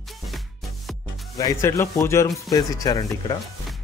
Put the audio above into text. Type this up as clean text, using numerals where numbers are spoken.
Right సైడ్లో పూజా room space ఇచ్చారండి ఇక్కడ.